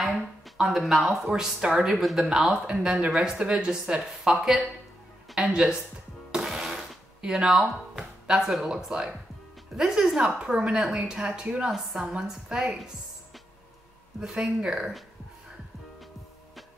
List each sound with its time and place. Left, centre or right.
0.6 s speech: centre
6.3 s sewing machine: centre
9.8 s speech: centre
14.2 s speech: centre